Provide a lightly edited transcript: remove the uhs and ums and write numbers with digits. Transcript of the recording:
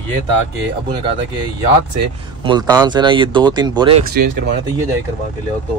ये था कि अब्बू ने कहा था कि याद से मुल्तान से ना ये 2-3 बोरे एक्सचेंज करवाने थे, ये जाके करवा के ले आओ। तो।